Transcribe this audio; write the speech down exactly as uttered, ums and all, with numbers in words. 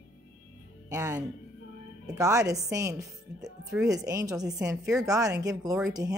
And God is saying through his angels, he's saying, fear God and give glory to him.